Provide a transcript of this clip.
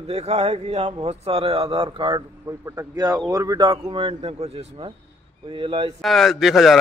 देखा है कि यहाँ बहुत सारे आधार कार्ड कोई पटक गया और भी डॉक्यूमेंट हैं कुछ इसमें, कोई LIC देखा जा रहा।